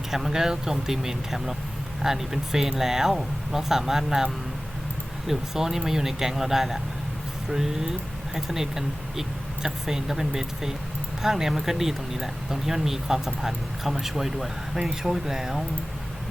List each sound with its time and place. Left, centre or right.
0.1 s speech: centre
5.3 s speech: centre
14.8 s speech: centre